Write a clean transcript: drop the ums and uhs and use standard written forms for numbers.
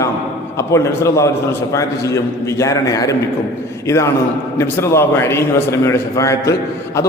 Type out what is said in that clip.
അപ്പോൾ നബി സല്ലല്ലാഹു അലൈഹി വസല്ലം ശഫാഅത്ത് ചെയ്യും, വിചാരണ ആരംഭിക്കും. ഇതാണ് നബി സല്ലല്ലാഹു അലൈഹി വസല്ലമയുടെ ശഫാഅത്ത്. അത്.